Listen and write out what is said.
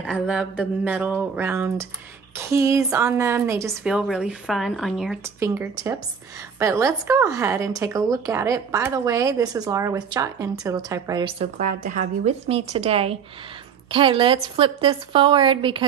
I love the metal round keys on them. They just feel really fun on your fingertips. But let's go ahead and take a look at it. By the way, this is Laura with Jot and Tittle Typewriter. So glad to have you with me today. Okay, let's flip this forward because